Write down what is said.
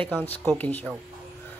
Seconds Cooking Show.